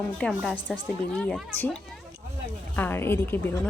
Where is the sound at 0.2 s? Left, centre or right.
Centre.